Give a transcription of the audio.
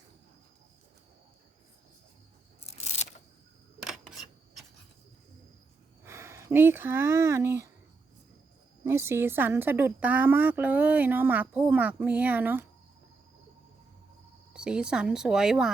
นี่ค่ะนี่สีสันสะดุดตามากเลยเนาะหมากผู้หมากเมียเนาะ สีสันสวยหวาน